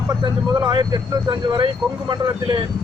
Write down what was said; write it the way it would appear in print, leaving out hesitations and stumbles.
45 முதல் 1805 வரை கொங்கு மண்டலத்திலே.